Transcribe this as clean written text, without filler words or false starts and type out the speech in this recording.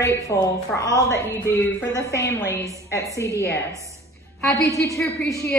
Grateful for all that you do for the families at CDS. Happy Teacher Appreciation.